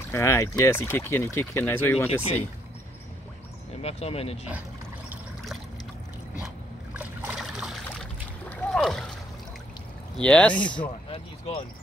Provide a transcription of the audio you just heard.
Right, yes, he kick in, he kick in. That's what you want to see. And back some energy. Yes. And he's gone. And he's gone.